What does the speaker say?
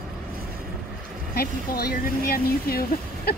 Hi people, you're gonna be on YouTube.